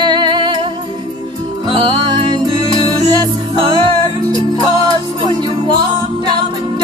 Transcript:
Undo this hurt you caused when you walked out the